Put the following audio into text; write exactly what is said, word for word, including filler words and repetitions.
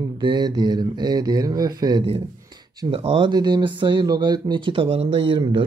D diyelim, E diyelim ve F diyelim. Şimdi A dediğimiz sayı logaritma iki tabanında yirmi dört.